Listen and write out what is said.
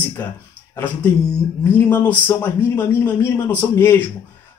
Elas não têm mínima noção, mas mínima, mínima, mínima noção mesmo.